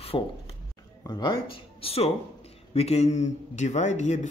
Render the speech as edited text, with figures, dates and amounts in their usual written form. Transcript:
4. All right, so we can divide here.